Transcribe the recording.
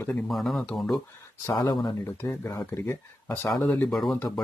ನಿಮ್ಮ ಹಣನ ತಗೊಂಡು ಸಾಲವನ್ನು ನೀಡುತ್ತೆ ಗ್ರಾಹಕರಿಗೆ. ಆ ಸಾಲದಲ್ಲಿ ಬರುವಂಥ.